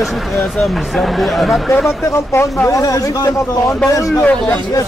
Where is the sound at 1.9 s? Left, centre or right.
Left.